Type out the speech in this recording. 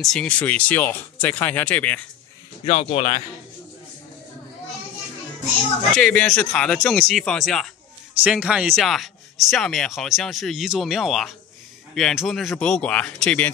清水秀。再看一下这边，绕过来，这边是塔的正西方向。先看一下下面，好像是一座庙啊，远处那是博物馆，这边。